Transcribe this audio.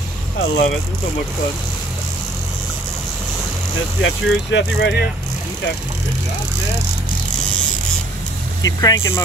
I love it. It's so much fun. That's yours, Jesse, right here? Okay. Good job, Jess. Keep cranking, my